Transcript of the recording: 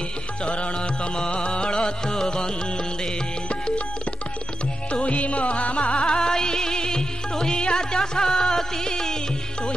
ଚରଣ କମଳ ତୁ ବନ୍ଦେ। ତୁହି ମହାମାଇ, ତୁହି ଆଦ୍ୟ ଶକ୍ତି।